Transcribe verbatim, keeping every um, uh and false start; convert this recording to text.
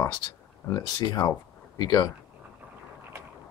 And let's see how we go.